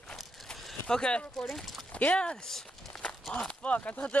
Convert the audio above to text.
Okay. Recording? Yes. Oh fuck! I thought that.